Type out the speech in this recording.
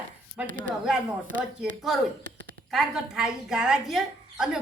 પણ કીધું હવે આ નોરતો ચેટ કરો, કારણ કે થાળી ગાવા જઈએ અને.